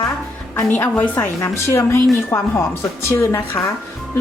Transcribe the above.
อันนี้เอาไว้ใส่น้ำเชื่อมให้มีความหอมสดชื่นนะคะ